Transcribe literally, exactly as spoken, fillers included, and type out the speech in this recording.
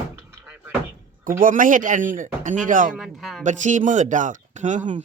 กูบ่มาเฮ็ดอันอันนี้ดอก บัญชีมืดดอกฮะ